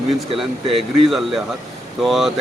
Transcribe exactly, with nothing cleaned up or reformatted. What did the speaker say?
Convince केले आनी ते एग्री जाल्ले आहात. सो.